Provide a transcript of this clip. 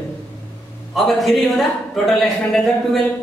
अब 3 हुँदा total expenditure 12।